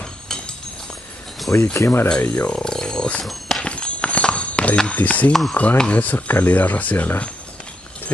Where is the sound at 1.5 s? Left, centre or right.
Left.